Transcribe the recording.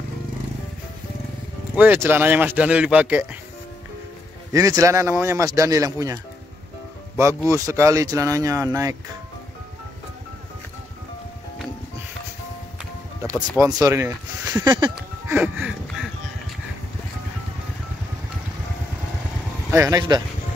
Wih, celananya Mas Daniel dipakai. Ini celana namanya Mas Daniel yang punya. Bagus sekali celananya, naik. Dapat sponsor ini. Ayo naik sudah.